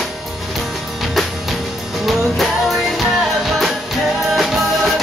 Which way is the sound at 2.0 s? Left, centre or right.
Centre.